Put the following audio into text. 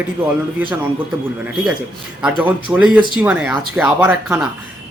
টিপে all notification on করতে ভুলবে না, ঠিক আছে? আর যখন চলেই এসছি মানে আজকে আবার একখানা।